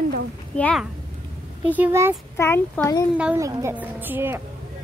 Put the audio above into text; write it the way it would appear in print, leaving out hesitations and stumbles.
Down. Yeah. His fan falling down like this.